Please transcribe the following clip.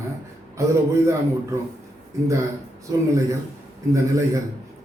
அதில் போய் தான் நம்ம விட்டுறோம். இந்த சூழ்நிலைகள், இந்த நிலைகள்.